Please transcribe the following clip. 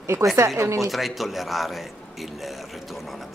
E questa ecco, io non potrei tollerare il ritorno a una